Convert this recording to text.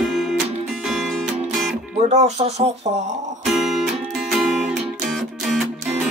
Beda sofa.